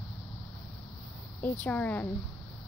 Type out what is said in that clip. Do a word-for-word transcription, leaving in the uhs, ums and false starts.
H R N.